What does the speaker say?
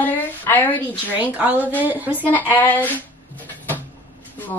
I already drank all of it. I'm just gonna add more.